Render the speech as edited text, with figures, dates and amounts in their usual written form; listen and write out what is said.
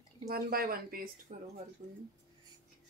One by one paste करो Hargun.